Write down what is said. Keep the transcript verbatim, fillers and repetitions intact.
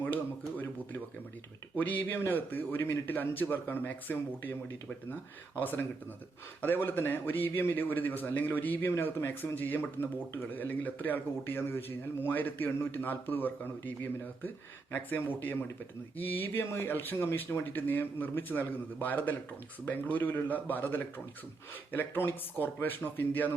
നമുക്ക് ഒരു ബൂത്തിൽ വെക്കാൻ വേണ്ടിയിട്ട് പറ്റും. ഒരു ഇ വി എമ്മിനകത്ത് ഒരു മിനിറ്റിൽ അഞ്ച് പേർക്കാണ് മാക്സിമം വോട്ട് ചെയ്യാൻ വേണ്ടിയിട്ട് പറ്റുന്ന അവസരം കിട്ടുന്നത്. അതേപോലെ തന്നെ ഒരു ഇ വി എമ്മിൽ ഒരു ദിവസം അല്ലെങ്കിൽ ഒരു ഇ വി എമ്മിനകത്ത് മാക്സിമം ചെയ്യാൻ പറ്റുന്ന വോട്ടുകൾ അല്ലെങ്കിൽ എത്ര ആൾക്ക് വോട്ട് ചെയ്യാന്ന് ചോദിച്ചു കഴിഞ്ഞാൽ മൂവായിരത്തി എണ്ണൂറ്റി നാൽപ്പത് പേർക്കാണ് ഒരു ഇ വി എമ്മിനകത്ത് മാക്സിമം വോട്ട് ചെയ്യാൻ വേണ്ടി പറ്റുന്നത്. ഈ E V M election commission വേണ്ടിയിട്ട് നിയ- നിർമ്മിച്ച് നൽകുന്നത് Bharat electronics, ബംഗളൂരുവിലുള്ള Bharat ഇലക്ട്രോണിക്സും electronics corporation of India എന്ന്.